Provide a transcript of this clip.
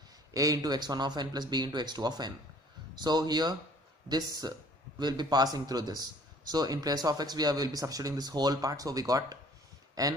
A into x1 of n plus b into x2 of n. So here this will be passing through this. So in place of x we will be substituting this whole part. So we got n.